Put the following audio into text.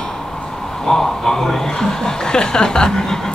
まあ、